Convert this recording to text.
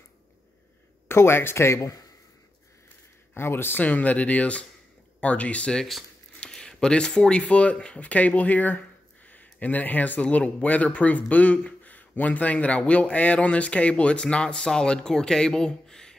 Coax cable. I would assume that it is RG6. But it's 40 foot of cable here. And then it has the little weatherproof boot. One thing that I will add on this cable, it's not solid core cable.